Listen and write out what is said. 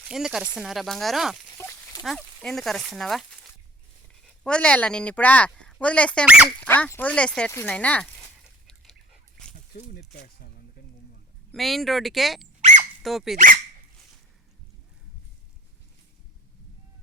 ఎందుకు అరుస్తున్నారా బంగారం? ఎందుకు అరుస్తున్నావా? వదిలేయాలా నిన్ను ఇప్పుడా? వదిలేస్తే ఎట్లనైనా? చెవు నొప్పి వేస్తాను, అందుకని. మెయిన్ రోడ్డుకే తోపిది.